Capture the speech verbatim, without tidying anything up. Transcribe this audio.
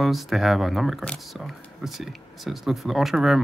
They have uh, number cards. So let's see. It says look for the ultra rare.